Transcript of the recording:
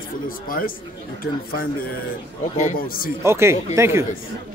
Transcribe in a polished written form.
For the spice, you can find the baobab seed. Okay, thank you.